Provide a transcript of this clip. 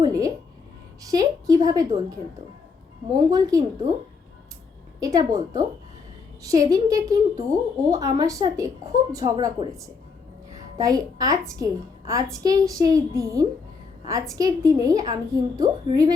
হলে সে কিভাবে দোল খেলতো? মঙ্গল কিন্তু এটা বলতো, সেদিনকে কিন্তু ও আমার সাথে খুব ঝগড়া করেছে, তাই আজকেই সেই দিন, আজকের দিনেই আমি কিন্তু।